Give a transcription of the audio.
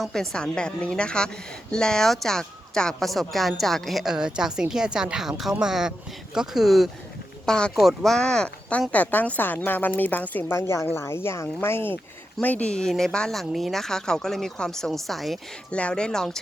ต้องเป็นศาลแบบนี้นะคะ แล้วจากประสบการณ์จากสิ่งที่อาจารย์ถามเข้ามา ก็คือ ปรากฏว่าตั้งแต่ตั้งศาลมามันมีบางสิ่งบางอย่างหลายอย่างไม่ดีในบ้านหลังนี้นะคะ เขาก็เลยมีความสงสัยแล้วได้ลอง